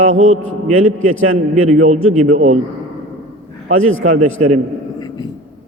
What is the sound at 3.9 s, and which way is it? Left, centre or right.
Speech, right.